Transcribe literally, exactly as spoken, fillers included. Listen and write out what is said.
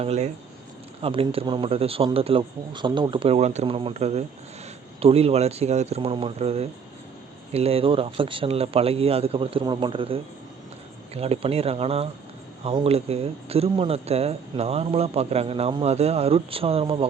அப்படின்னு திருமணம் பண்ணுறது, சொந்தத்தில் சொந்தம் விட்டு போயிடக்கூடாதுன்னு திருமணம் பண்ணுறது, தொழில் வளர்ச்சிக்காக திருமணம் பண்ணுறது, இல்லை ஏதோ ஒரு அஃபெக்ஷனில் பழகி அதுக்கப்புறம் திருமணம் பண்ணுறது, அப்படி பண்ணிடுறாங்க. ஆனால் அவங்களுக்கு திருமணத்தை நார்மலாக பார்க்குறாங்க. நம்ம அதை அருட்சாதனமாக பார்க்கணும்.